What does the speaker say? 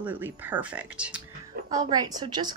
Absolutely perfect. All right, so just